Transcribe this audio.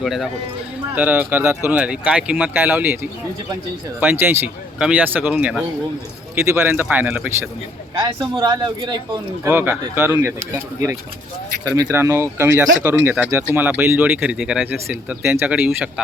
जोड्या दाखवतो. तर कर्जात करून आली. काय किंमत काय लावली आहे ती? 85,000. 85. कमी जास्त करून घेणार? हो, होऊन जाईल. कितीपर्यंत फायनल अपेक्षा तुम्ही? काय समोर आल्यावर गिराईक पाहून. हो का, करून घेतात का गिरेक? तर मित्रांनो, कमी जास्त करून घेतात. जर तुम्हाला बैलजोडी खरेदी करायची असेल तर त्यांच्याकडे येऊ शकता.